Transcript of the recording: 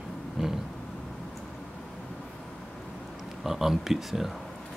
Armpits, yeah.